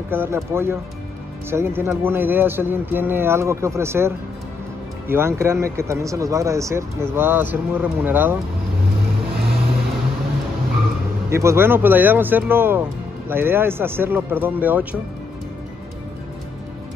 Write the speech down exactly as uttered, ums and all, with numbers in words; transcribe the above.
Hay que darle apoyo. Si alguien tiene alguna idea, si alguien tiene algo que ofrecer, Iván, créanme que también se los va a agradecer, les va a hacer muy remunerado. Y pues bueno, pues la idea es hacerlo, la idea es hacerlo, perdón, V ocho.